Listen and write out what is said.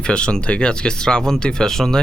Fashion থেকে। আজকে শ্রাবন্তী ফ্যাশনে।